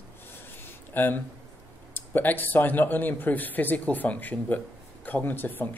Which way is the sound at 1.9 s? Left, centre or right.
Left.